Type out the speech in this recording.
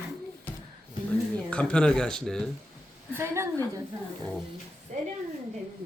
간편하게 하시네. 세련되죠, 사람. 세련된.